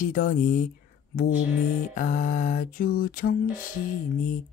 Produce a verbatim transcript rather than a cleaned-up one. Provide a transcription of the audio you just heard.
시더니 몸이 아주 정신이.